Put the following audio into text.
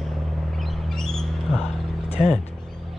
Ah, he turned.